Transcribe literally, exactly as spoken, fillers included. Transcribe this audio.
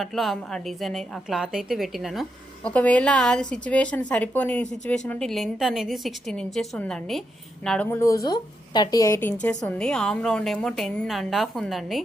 అట్లా ఆ డిజైన్ ఆ క్లాత్ అయితే పెట్టినాను. ఒకవేళ అది సిచ్యువేషన్ సరిపోని సిచ్యువేషన్ ఉంటే లెంత్ అనేది సిక్స్టీన్ ఇంచెస్ ఉందండి. నడుము loose thirty eight inches ఉంది. ఆర్మ్ రౌండ్ ఏమో ten and half ఉందండి.